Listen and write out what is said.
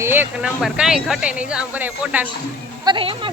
એક નંબર, કાંઈ ઘટે નહીં. જો આમ બધા ફોટા બધા એમાં.